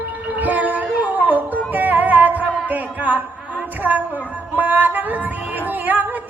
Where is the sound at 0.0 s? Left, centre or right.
Right.